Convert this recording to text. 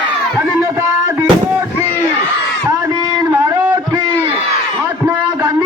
স্বাধীনতা দিবস কি, স্বাধীন ভারত কি, মহাত্মা গান্ধী।